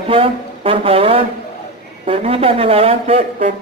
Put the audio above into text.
Por favor, permitan el avance.